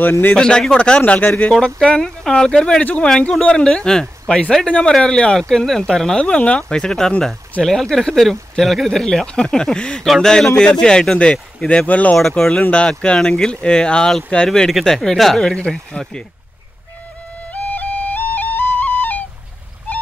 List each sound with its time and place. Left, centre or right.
0.3 s speech: centre
1.8 s a man's voice: centre
4.6 s a man's voice: left
6.2 s a man's voice: centre
11.9 s speech: left
12.2 s a man's voice: centre
14.7 s speech: centre
15.5 s a man's voice: centre
17.5 s music: left